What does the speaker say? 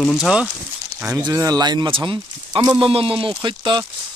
हुनुहुन्छ। हामी चाहिँ यहाँ लाइनमा छौँ। आमामामामा, खै त।